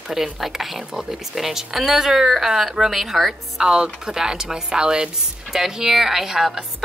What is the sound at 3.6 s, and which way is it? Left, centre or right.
A woman's voice, centre.